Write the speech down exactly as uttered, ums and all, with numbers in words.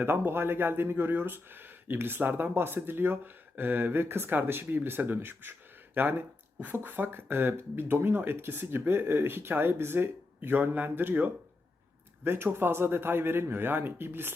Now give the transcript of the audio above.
Neden bu hale geldiğini görüyoruz. İblislerden bahsediliyor e, ve kız kardeşi bir iblise dönüşmüş. Yani ufak ufak e, bir domino etkisi gibi e, hikaye bizi yönlendiriyor ve çok fazla detay verilmiyor. Yani iblis.